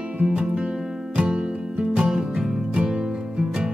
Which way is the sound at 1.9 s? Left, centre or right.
Right.